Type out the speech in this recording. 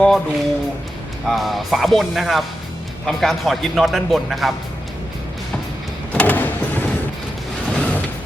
ก็ดู ฝาบนนะครับทำการถอดยึดน็อตด้านบนนะครับ